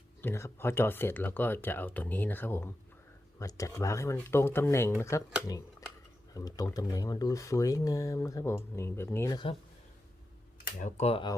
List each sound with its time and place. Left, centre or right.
0.2 s speech: centre
6.3 s speech: centre
10.6 s speech: left